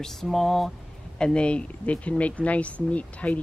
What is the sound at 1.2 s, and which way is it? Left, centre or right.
Speech, centre.